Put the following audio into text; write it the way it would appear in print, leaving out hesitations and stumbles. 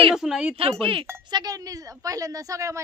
नसू ना इतकं पण. सगळ्यांनी पहिल्यांदा सगळ्या.